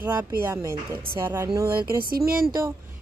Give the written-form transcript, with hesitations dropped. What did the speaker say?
Rápidamente se reanuda el crecimiento.